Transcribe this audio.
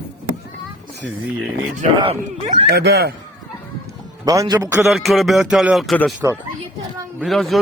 Sizi yeneceğim. Ebe. Bence bu kadar körebe yeterli arkadaşlar. Yeter lan. Biraz.